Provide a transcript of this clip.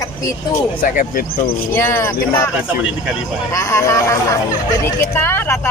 57. 57. Ya, kita 57. 35. Jadi kita rata.